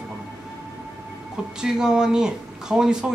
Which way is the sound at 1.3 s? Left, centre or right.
Centre.